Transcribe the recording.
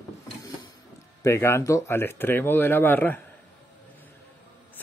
Pegando al extremo de la barra.